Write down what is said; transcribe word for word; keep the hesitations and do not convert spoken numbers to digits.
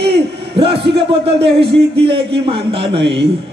रक्सीको बोतल देखेपछि दिले कि मान्दा नै।